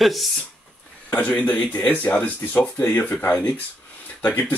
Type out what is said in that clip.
Also in der ETS, ja, das ist die Software hier für KNX, da gibt es